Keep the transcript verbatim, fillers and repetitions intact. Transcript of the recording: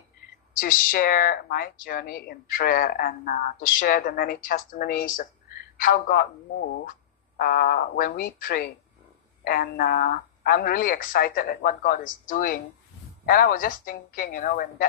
to share my journey in prayer and uh, to share the many testimonies of how God moved uh, when we pray. And uh, I'm really excited at what God is doing. And I was just thinking, you know, when that